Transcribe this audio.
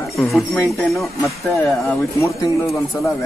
Food maintain ಮತ್ತೆ 3 ತಿಂಗಳಿಗೆ ಒಂದ್ಸಲ.